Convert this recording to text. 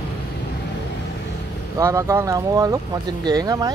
Rồi bà con nào mua lúc mà trình diện á, máy.